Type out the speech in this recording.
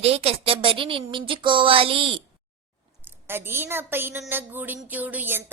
కష్టపడి నిర్మించుకోవాలి. అది నా పైనున్న గుడిని చూడు ఎంత.